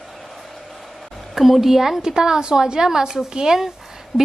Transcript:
Kemudian kita langsung aja masukin.